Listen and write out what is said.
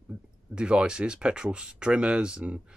devices, petrol trimmers and